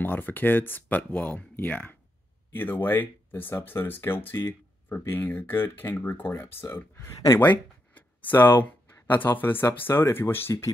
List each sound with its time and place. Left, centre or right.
0.0 s speech: left